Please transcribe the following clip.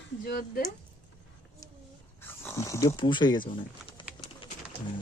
জোর দে। Video push হয়ে গেছে মনে হয়।